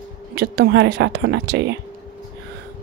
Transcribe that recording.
जो तुम्हारे साथ होना चाहिए।